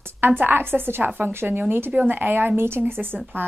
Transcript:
And to access the chat function, you'll need to be on the AI Meeting Assistant plan.